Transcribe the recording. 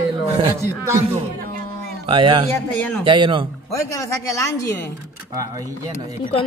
Está chistando. Ah, ya. Ya está lleno. Ya llenó. Oye, que lo saque el Angie, ve. Ah, oye, lleno.